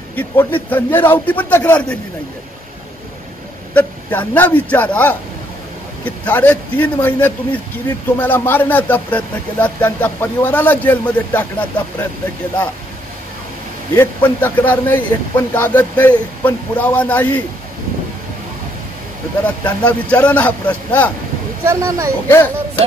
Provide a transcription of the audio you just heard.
की कोर्टने संजय राऊतनी पण तक्रार दिली नाहीये. तर त्यांना विचारा की 3.5 महिने तुम्ही किरीट सोमय्याला मारण्याचा प्रयत्न केला, त्यांच्या परिवाराला जेलमध्ये टाकण्याचा प्रयत्न केला, एक पण तक्रार नाही, एक पण कागद नाही, एक पण पुरावा नाही. तर जरा त्यांना विचारा ना हा प्रश्न. विचारणार नाही. ओके.